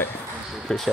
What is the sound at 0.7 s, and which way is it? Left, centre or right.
Speech, centre.